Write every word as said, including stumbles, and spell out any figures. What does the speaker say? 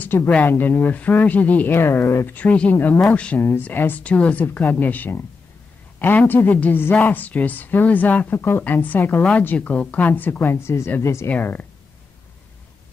Mister Brandon refer to the error of treating emotions as tools of cognition, and to the disastrous philosophical and psychological consequences of this error.